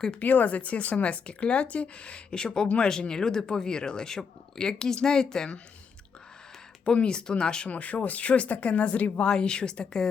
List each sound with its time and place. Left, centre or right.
0.2 s speech: left; by 5.5 s centre
6.8 s speech: centre
7.7 s speech: left
9.2 s speech: centre